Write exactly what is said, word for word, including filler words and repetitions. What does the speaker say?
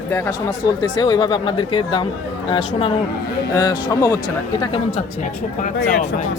দেখাশোনা চলতেছে, ওইভাবে আপনাদেরকে দাম আহ, শোনানো আহ, সম্ভব হচ্ছে না। এটা কেমন চাচ্ছে? একশো পাঁচ।